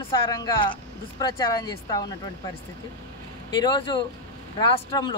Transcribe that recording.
అనుసారంగా దుష్ప్రచారం చేస్తూ ఉన్నటువంటి పరిస్థితి. ఈరోజు రాష్ట్రంలో.